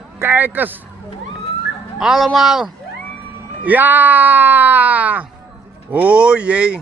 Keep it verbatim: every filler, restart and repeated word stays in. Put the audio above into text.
Kijk eens. Allemaal. Ja. Oh jee.